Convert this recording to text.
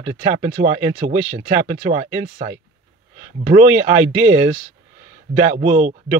To tap into our intuition, tap into our insight. Brilliant ideas that will